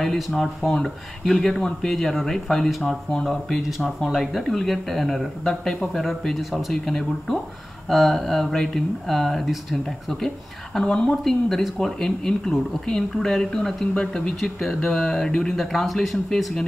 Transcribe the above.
Is not found, you will get one page error, right? File is not found or page is not found, like that you will get an error. That type of error pages also you can able to write in this syntax. Okay, and one more thing that is called include. Okay, include directive nothing but which it the during the translation phase you can